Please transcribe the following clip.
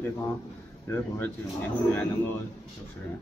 对方刘一鹏这种年轻队员能够就是。